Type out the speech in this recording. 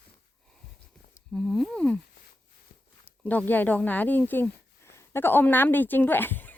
ดอกใหญ่ดอกหนาดีจริงๆ แล้วก็อมน้ำดีจริงด้วย